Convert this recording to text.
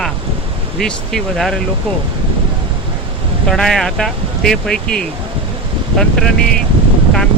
20થી વધારે લોકો તણાયા હતા. તે પૈકી તંત્રની કામગીરી.